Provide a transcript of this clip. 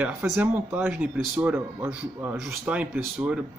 A fazer a montagem da impressora, ajustar a impressora.